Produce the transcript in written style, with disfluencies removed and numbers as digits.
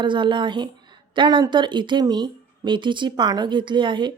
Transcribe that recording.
झालं आहे. त्यानंतर इथे मी मेथीची पानं घेतली आहे.